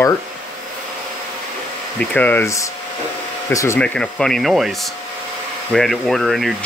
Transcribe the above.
Because this was making a funny noise. We had to order a new